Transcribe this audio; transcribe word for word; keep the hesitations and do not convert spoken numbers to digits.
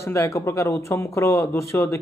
ଏକ ପ୍ରକାର ଉତ୍ସବମୁଖର ଦୃଶ୍ୟ।